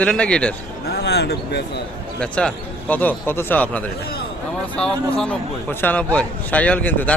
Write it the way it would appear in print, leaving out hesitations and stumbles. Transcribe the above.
দিলেন নাকি এটার? না না, এটা বেচা। বেচা। কত কত চাও আপনাদের এটা? আমার চাওয়া 95। 95। সাইয়াল কিন্তু।